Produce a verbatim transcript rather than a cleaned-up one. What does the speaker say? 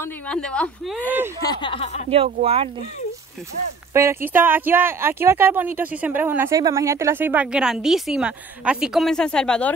¿Dónde y mande vamos? Dios guarde. Pero aquí está, aquí va, aquí va a quedar bonito si sembras una ceiba. Imagínate la ceiba grandísima, así como en San Salvador.